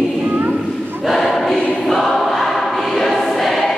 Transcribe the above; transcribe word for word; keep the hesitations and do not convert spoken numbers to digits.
But before I be a